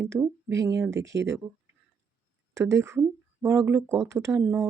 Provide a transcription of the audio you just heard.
কিন্তু ভেঙেও দেখিয়ে দেব। তো দেখুন বড়াগুলো কতটা নরম।